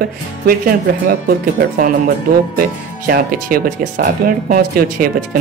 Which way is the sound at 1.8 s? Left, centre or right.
Right.